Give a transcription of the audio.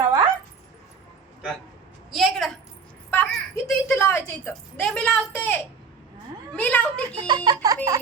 काय? ये इकडं. बाप, इथं इथं लावायचं इथं. दे, मी लावते, मी लावते की.